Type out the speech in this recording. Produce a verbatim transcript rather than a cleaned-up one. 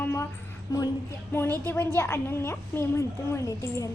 मोनिती मोनिती म्हणजे अनन्या, मी म्हणते मोनिती.